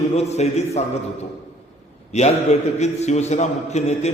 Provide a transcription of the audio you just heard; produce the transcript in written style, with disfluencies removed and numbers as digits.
विनोद शैलीत सांगत होतो. याच बैठकीत शिवसेना मुख्य नेते.